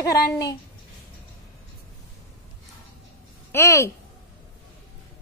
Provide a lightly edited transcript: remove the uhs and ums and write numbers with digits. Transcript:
කරන්නේ? ඒයි.